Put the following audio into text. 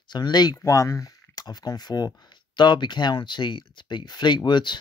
So in League One, I've gone for Derby County to beat Fleetwood.